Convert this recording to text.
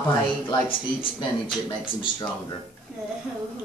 Popeye likes to eat spinach. It makes him stronger.